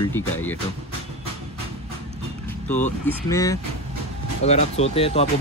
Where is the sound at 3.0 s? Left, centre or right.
Centre.